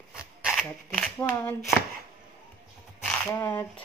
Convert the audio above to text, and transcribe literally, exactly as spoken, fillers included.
Got this one. That.